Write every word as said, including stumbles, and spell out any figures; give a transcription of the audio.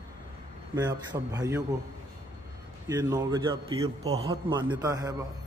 मैं आप सब भाइयों को, ये नौगजा पीर बहुत मान्यता है।